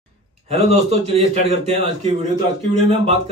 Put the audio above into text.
Hello दोस्तों, चलिए start करते हैं आज की वीडियो। तो आज की वीडियो में हम बात